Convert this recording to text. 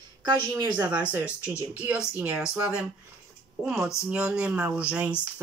Kazimierz zawarł sojusz z księciem kijowskim Jarosławem, umocniony małżeństwem.